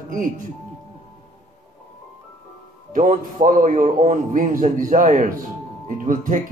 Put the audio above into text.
Eat. Don't follow your own whims and desires. It will take